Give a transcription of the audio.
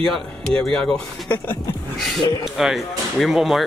We gotta go. All right, we in Walmart.